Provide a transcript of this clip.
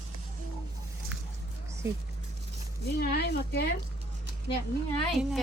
10 นี่ไงมาเก็บ เนี่ยนี่ไง